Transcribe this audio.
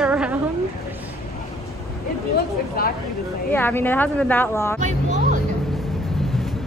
Around. It looks exactly the same. Yeah, I mean, it hasn't been that long. My vlog.